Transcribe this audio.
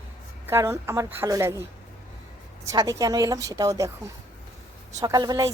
কারণ আমার ভালো লাগে। ছাদে কেন এলাম সেটাও দেখো। সকালবেলায়।